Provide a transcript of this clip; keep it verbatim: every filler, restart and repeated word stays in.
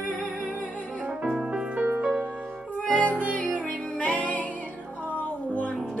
Whether you remain or wander.